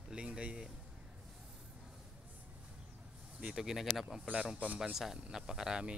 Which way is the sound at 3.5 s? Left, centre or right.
Centre.